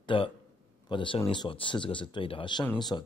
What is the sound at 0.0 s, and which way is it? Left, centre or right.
A man's voice, left.